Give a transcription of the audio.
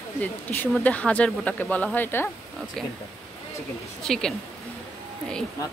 যে টিস্যুর মধ্যে হাজার বোটাকে বলা হয় এটা। ওকে, চিকেন এই।